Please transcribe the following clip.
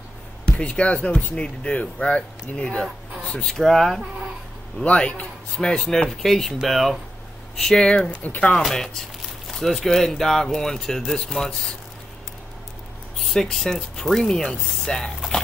Because you guys know what you need to do, right? You need to subscribe, like, smash the notification bell, share, and comment. So let's go ahead and dive on to this month's Sixth Sense Premium Sack.